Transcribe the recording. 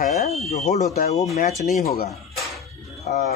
है, जो होल्ड होता है, वो मैच नहीं होगा।